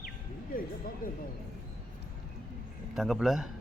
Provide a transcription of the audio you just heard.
தங்கப்பிள்ள.